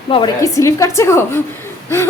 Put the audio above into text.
বাবারে কি স্লিপ কাটছে গো।